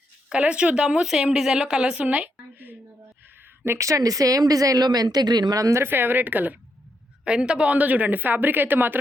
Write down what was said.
Colours చూద్దాము. Same డిజైన్లో colours ఉన్నాయి. నెక్స్ట్ అండి, సేమ్ డిజైన్లో మెంతి గ్రీన్, మనందరి ఫేవరెట్ కలర్. ఎంత బాగుందో చూడండి. ఫ్యాబ్రిక్ అయితే మాత్రం.